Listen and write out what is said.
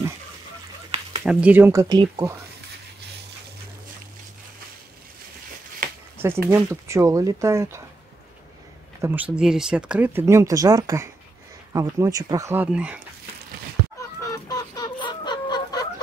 Обдерем как липку. Кстати, днем тут пчелы летают, потому что двери все открыты. Днем-то жарко, а вот ночью прохладные.